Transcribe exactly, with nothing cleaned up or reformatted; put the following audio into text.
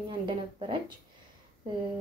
እንደነበረች።